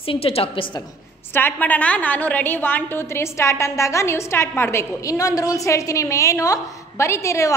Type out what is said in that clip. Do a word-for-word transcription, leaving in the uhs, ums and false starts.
ಸಿಂಚು chalk piece ತಗೋ. Start ಮಾಡೋಣ. ನಾನು ready one two three start ಅಂದಾಗ ನೀವು ಸ್ಟಾರ್ಟ್ ಮಾಡಬೇಕು. ಇನ್ನೊಂದು ರೂಲ್ಸ್ ಹೇಳ್ತೀನಿ, ಮೇನು ಬರಿತಿರುವ.